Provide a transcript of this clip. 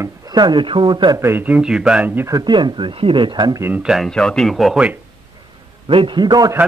下月初在北京举办一次电子系列产品展销订货会，为提高产。